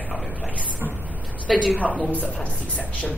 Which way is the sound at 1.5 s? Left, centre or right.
Centre.